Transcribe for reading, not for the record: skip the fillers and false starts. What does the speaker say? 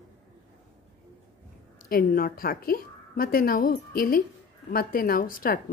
End not ಹಾಕಿ ಮತ್ತೆ ನಾವು ಇಲ್ಲಿ ಮತ್ತೆ ನಾವು ಸ್ಟಾರ್ಟ್.